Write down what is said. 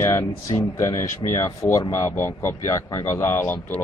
Milyen szinten és milyen formában kapják meg az államtól.